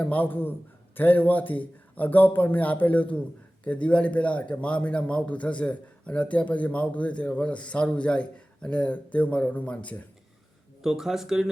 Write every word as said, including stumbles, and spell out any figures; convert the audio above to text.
માવઠું થયેલ હોવાથી અગાઉ પણ મેં આપેલું હતું કે દિવાળી પહેલાં કે મહા મહિના માવઠું થશે અને અત્યાર પછી માવઠું થાય તે વર્ષ સારું જાય અને તેવું મારું અનુમાન છે. તો ખાસ કરીને.